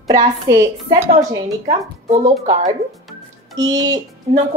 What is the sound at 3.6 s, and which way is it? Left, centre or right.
Speech, centre.